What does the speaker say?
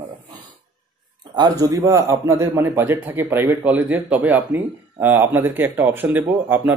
আর যদি বা আপনাদের মানে বাজেট থাকে প্রাইভেট কলেজের, তবে আপনাদেরকে একটা অপশন দেবো। আপনারা।